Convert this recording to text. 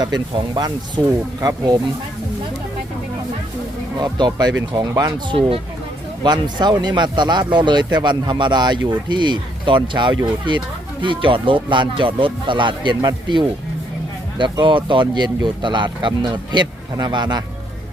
จะเป็นของบ้านสูบครับผม รอบต่อไปเป็นของบ้านสูบ วันเสาร์นี้มาตลาดเราเลย แต่วันธรรมดาอยู่ที่ตอนเช้าอยู่ที่จอดรถลานจอดรถตลาดเย็นบ้านติ้ว แล้วก็ตอนเย็นอยู่ตลาดกำเนิดเพชรพนาวานะ